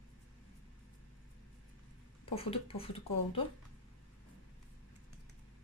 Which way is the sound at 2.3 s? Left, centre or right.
Centre.